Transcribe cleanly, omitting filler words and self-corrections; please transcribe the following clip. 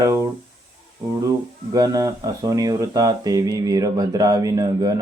उडुगण असोनी वृथा तेवी वीरभद्राविन गण.